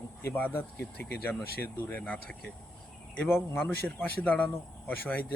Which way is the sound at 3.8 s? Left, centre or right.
Left.